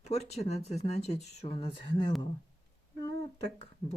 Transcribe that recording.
Порчена — це значить, що вона згнила. Ну, так.